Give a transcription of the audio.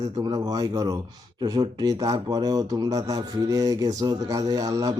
তোমরা ভয় করো। 64। তারপরেও তোমরা তা ফিরে গেছো, কাজেই আল্লাহ।